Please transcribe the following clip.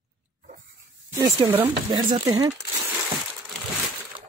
इसके अंदर हम बैठ जाते हैं।